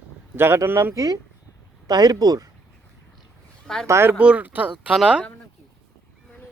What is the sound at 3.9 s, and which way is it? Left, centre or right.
Speech, right.